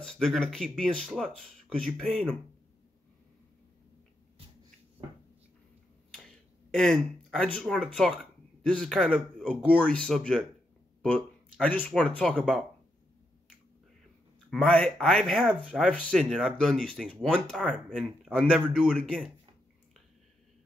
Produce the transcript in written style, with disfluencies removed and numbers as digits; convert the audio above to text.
They're going to keep being sluts because you're paying them. And I just want to talk, this is kind of a gory subject, but I just want to talk about I've sinned and I've done these things one time and I'll never do it again.